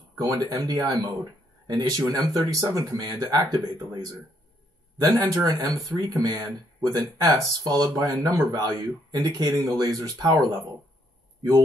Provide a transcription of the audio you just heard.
Go into MDI mode and issue an M37 command to activate the laser. Then enter an M3 command with an S followed by a number value indicating the laser's power level. You will